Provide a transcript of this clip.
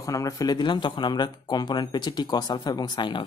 যখন আমরা ফেলে দিলাম, তখন আমরা কম্পোনেন্ট পেয়েছি টি কস আলফা এবং সাইন আলফা।